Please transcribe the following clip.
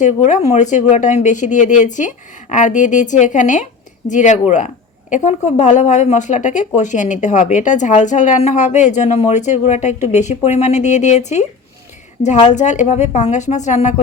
গুঁড়া, মরিচের গুঁড়াটা আমি বেশি দিয়ে দিয়েছি। আর দিয়ে দিয়েছি এখানে জিরা গুঁড়া। এখন খুব ভালোভাবে মশলাটাকে কষিয়ে নিতে হবে। এটা ঝাল ঝাল রান্না হবে, এজন্য মরিচের গুঁড়াটা একটু বেশি পরিমাণে দিয়ে দিয়েছি। ঝাল ঝাল এভাবে পাঙ্গাস মাছ রান্না।